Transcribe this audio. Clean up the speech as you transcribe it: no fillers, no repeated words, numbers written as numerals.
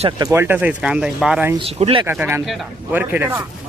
शकता, गोल्टा साईज कांदा आहे, 1280. कुठला आहे काका कांदा? वरखेड्याचा.